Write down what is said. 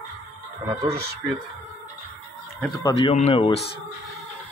Она тоже шипит. Это подъемная ось.